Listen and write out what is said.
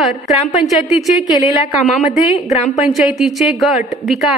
ग्रामपंचायतीचे केलेल्या कामामध्ये ग्रामपंचायतीचे गट विकास.